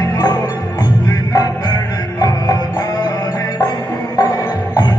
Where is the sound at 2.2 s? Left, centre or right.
Left.